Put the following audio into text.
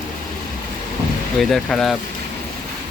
Weather খারাপ।